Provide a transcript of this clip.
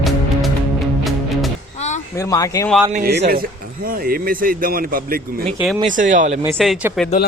మీరు మాకేం వార్నింగ్ ఇస్తారు? ఏం మెసేజ్ ఇద్దామని పబ్లిక్? మీకు ఏం మెసేజ్ కావాలి? మెసేజ్ ఇచ్చే పెద్దోళ్ళని.